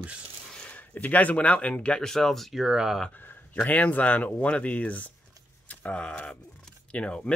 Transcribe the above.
If you guys went out and got yourselves your hands on one of these, you know,